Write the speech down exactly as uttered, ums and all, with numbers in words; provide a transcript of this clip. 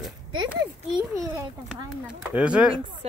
This is easier to find them. Is it? So?